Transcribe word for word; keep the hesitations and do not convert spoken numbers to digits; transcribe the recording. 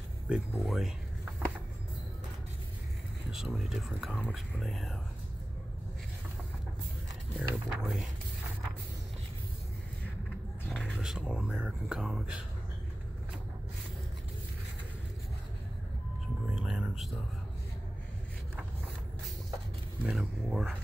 Big Boy. There's so many different comics, but they have Airboy. All of this All-American comics. Some Green Lantern stuff. Men of War.